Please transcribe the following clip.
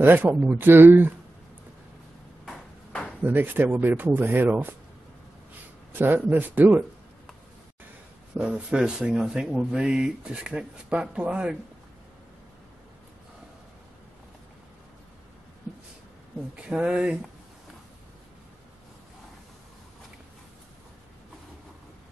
So that's what we'll do. The next step will be to pull the head off. So let's do it. So the first thing I think will be disconnect the spark plug. Okay.